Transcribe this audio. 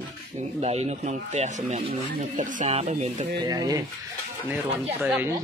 នឹងដីនៅក្នុងផ្ទះសម្រាប់នឹងទឹកសាបមិនមែនទឹកប្រៃទេនេះរន្ធព្រែក។